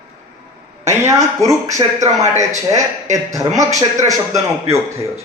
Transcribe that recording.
અહીંયા કુરુક્ષેત્ર માટે છે એ ધર્મક્ષેત્ર શબ્દનો ઉપયોગ થયો છે.